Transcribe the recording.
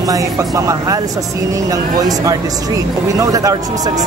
May pagmamahal sa sining ng voice artistry. We know that our true success